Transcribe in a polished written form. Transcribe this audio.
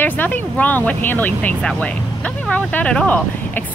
There's nothing wrong with handling things that way. Nothing wrong with that at all.